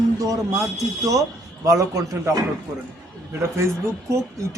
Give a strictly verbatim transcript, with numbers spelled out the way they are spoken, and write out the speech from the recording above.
সুন্দর মার্জিত ভালো কন্টেন্ট আপলোড করেন, এটা ফেসবুক হোক, ইউটিউব।